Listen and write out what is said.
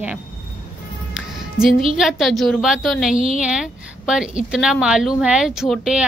है। जिंदगी का तजुर्बा तो नहीं है, पर इतना मालूम है छोटे।